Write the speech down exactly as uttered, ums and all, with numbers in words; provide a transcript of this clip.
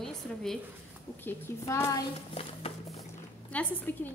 Pra ver o que que vai. Nessas pequenininhas.